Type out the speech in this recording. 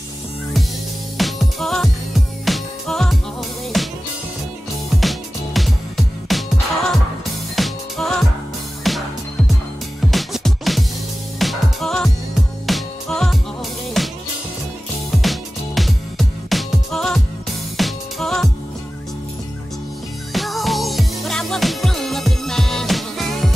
But I wasn't grown up in mine.